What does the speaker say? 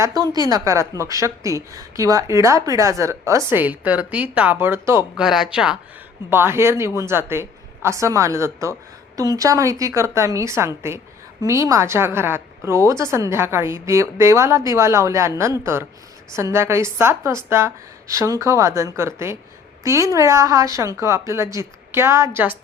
त्यातून ती नकारात्मक शक्ती किंवा इडापिडा जर असेल तर ती ताबडतोब घराच्या बाहेर निघून जाते असं मानलं जातं. तुमच्या माहितीकरता मी सांगते, मी माझ्या घरात रोज संध्याकाळी देवाला दिवा लावल्यानंतर संध्याकाळी 7 वाजता शंखवादन करते. 3 वेळा हा शंख आपल्याला जितक्या जास्त.